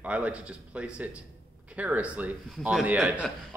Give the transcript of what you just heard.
I like to just place it precariously on the edge.